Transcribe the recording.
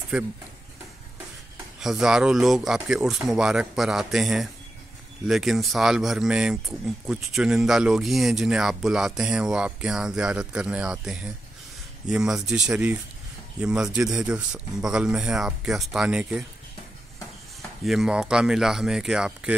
पे हज़ारों लोग आपके उर्स मुबारक पर आते हैं, लेकिन साल भर में कुछ चुनिंदा लोग ही हैं जिन्हें आप बुलाते हैं, वो आपके यहाँ ज़ियारत करने आते हैं। ये मस्जिद शरीफ, ये मस्जिद है जो बगल में है आपके आस्ताने के। ये मौका मिला हमें कि आपके।